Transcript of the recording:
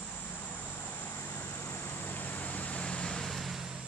(no speech)